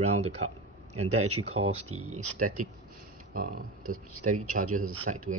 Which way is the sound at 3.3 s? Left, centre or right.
Right.